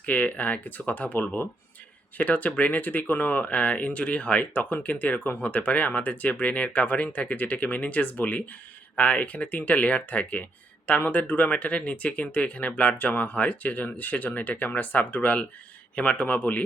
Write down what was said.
আজকে কিছু কথা বলবো। সেটা হচ্ছে ব্রেনে যদি কোনো ইনজুরি হয় তখন কিন্তু এরকম হতে পারে। আমাদের যে ব্রেনের কাভারিং থাকে যেটাকে মেনিনজেস বলি, এখানে ৩ টা লেয়ার থাকে। তার মধ্যে ডুরা ম্যাটারের নিচে কিন্তু এখানে ব্লাড জমা হয়। সেজন্য এটাকে আমরা সাবডুরাল হেমাটোমা বলি।